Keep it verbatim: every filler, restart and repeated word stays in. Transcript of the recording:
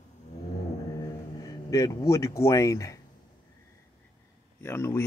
That wood grain. Y'all know we